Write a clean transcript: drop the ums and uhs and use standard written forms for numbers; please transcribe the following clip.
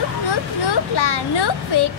Nước nước là nước Việt.